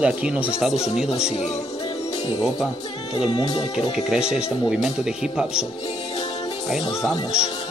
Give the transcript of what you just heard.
Aquí en los Estados Unidos y Europa, en todo el mundo. Y quiero que crece este movimiento de hip hop. So, ahí nos vamos.